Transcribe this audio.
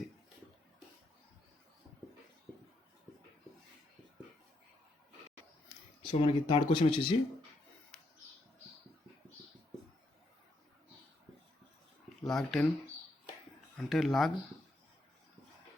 So మనకి third question వచ్చేసి log 10 అంటే లాగ్.